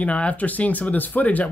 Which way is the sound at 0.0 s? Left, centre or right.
Left.